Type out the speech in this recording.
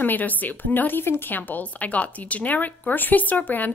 Tomato soup, not even Campbell's. I got the generic grocery store brand.